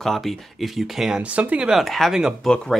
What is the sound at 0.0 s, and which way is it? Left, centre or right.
Speech, centre.